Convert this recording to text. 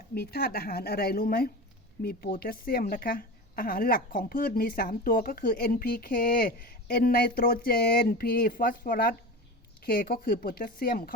มีธาตุอาหารอะไรรู้ไหม มีโพแทสเซียมนะคะ อาหารหลักของพืชมี 3 ตัวก็คือ NPK N ไนโตรเจน P ฟอสฟอรัส K ก็คือโพแทสเซียม